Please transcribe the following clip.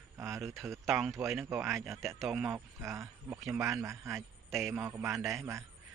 ឬធ្វើតង់ធ្វើអីហ្នឹងក៏អាចតាក់ទងមករបស់ខ្ញុំបានបាទអាចតេមកក៏បានដែរបាទ។